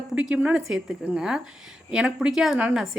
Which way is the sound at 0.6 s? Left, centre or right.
Centre.